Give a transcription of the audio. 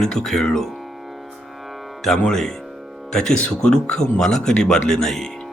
तो खेळलो. त्यामुळे त्याचे सुखदुःख मला कधी बाधले नाही.